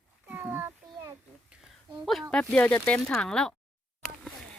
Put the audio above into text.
โอ้ยแป๊บเดียวจะเต็มถังแล้ว